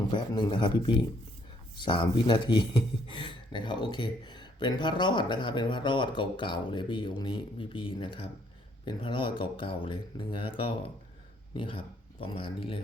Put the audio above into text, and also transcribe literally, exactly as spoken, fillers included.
แป๊บหนึ่งนะครับพี่ๆสามวินาที นะครับโอเค เป็นพระรอดนะครับ เป็นพระรอดเก่าๆเลยพี่องค์นี้พี่ๆนะครับ เป็นพระรอดเก่าๆเลยเนื้อก็ นี่ครับประมาณนี้เลย